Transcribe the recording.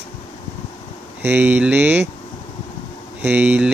Hailey, Hailey.